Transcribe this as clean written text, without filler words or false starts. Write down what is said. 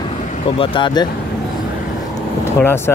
को बता दें थोड़ा सा।